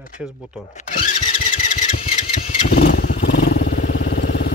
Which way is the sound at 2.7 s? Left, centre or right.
Left.